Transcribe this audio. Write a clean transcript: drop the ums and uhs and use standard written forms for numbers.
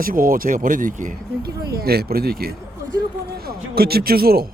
하시고 제가 보내드릴게요. 등기로 예. 네, 보내드릴게요. 어디로 보내노? 그 집 주소로.